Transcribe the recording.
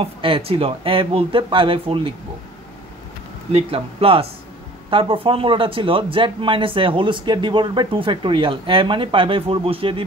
Of এ ছিল, এ বলতে pi by four লিখবো, লিখলাম, প্লাস তারপর ফর্মুলাটা ছিল z minus a whole square divided by two factorial, a মানে pi by four বসিয়ে দিব।